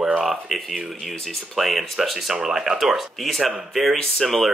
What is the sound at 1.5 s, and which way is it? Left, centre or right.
Speech, centre.